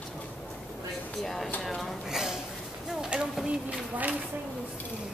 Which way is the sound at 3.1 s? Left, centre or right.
Right.